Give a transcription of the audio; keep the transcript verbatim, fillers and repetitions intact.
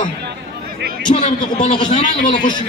Bola qo'shni, mayli bola qo'shni.